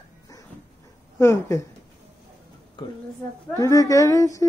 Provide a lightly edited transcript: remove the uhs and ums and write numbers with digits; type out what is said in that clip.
Okay. Good. Did you get it?